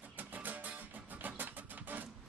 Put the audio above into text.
(no speech)